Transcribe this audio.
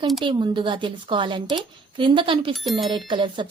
కంటే ముందుగా తెలుసుకోవాలంటే క్రింద కనిపిస్తున్న రెడ్ కలర్.